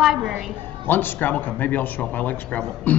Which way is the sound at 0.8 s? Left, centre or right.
Left.